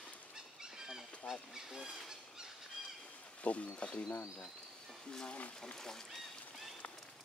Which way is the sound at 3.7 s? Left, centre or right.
Left.